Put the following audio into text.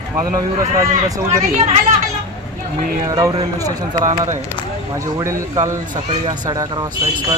माझं नाव युवराज राजेंद्र चौधरी आहे. मी राहुरी रेल्वे स्टेशनचा राहणार आहे. माझे वडील काल सकाळी 11:30 वाजता एक्सपायर.